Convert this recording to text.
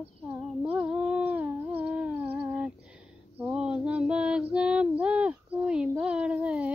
Aman. O zambak zambak kuj bardhe.